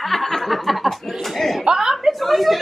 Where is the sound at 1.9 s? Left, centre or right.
Centre.